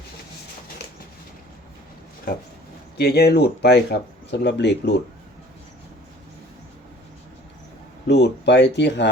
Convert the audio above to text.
ครับ เจ๊ใหญ่รูดไปครับ สำหรับเลขรูด รูดไปที่